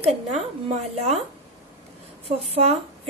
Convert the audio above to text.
कन्ना माला, फफा।